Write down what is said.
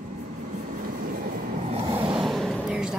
There's the